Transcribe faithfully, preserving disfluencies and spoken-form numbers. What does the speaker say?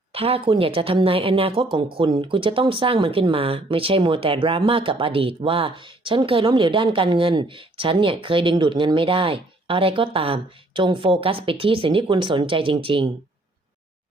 ถ้าคุณอยากจะทำนายอนาคตของคุณ คุณจะต้องสร้างมันขึ้นมา ไม่ใช่มัวแต่ดราม่ากับอดีตว่า ฉันเคยล้มเหลวด้านการเงิน ฉันเนี่ยเคยดึงดูดเงินไม่ได้ อะไรก็ตาม จงโฟกัสไปที่สิ่งที่คุณสนใจจริง ๆ